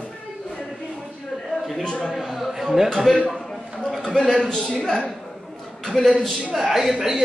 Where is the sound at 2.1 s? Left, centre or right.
Centre.